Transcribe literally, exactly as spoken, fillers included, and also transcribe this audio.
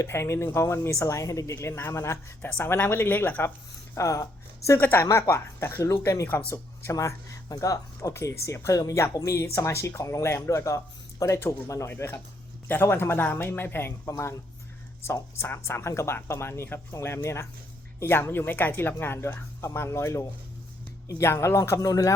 แพงนิดนึงเพราะมันมีสไลด์ให้เด็กๆเล่นน้ำอะนะแต่สระว่ายน้ำก็เล็กๆแหละครับเอ่อซึ่งก็จ่ายมากกว่า แต่คือลูกได้มีความสุขใช่ไหมมันก็โอเคเสียเพิ่มอย่างผมมีสมาชิกของโรงแรมด้วยก็ก็ได้ถูกลงมาหน่อยด้วยครับ แต่ถ้าวันธรรมดาไม่ไม่แพงประมาณ สองสามสามพันกว่าบาทประมาณนี้ครับโรงแรมเนี่ยนะ อีกอย่างมันอยู่ไม่ไกลที่รับงานด้วยประมาณร้อยโล อีกอย่างก็ลองคำนวณดูแล้ว